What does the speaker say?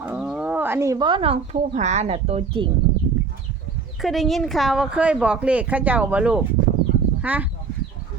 โอ้อันนี้บ่น้องภูผาน่ะตัวจริง คือได้ยินข่าวว่าเคยบอกเลขเข้าเจ้าบ่ลูก ฮะ